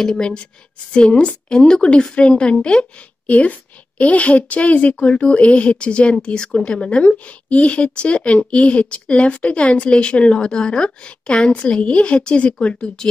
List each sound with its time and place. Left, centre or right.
0.1 s a woman's voice: centre